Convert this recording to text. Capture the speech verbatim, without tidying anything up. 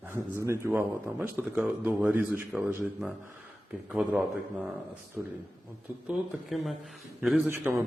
Зверніть увагу, там, бачите, така довга різочка лежить на такий квадратик на столі. От то, то такими різочками.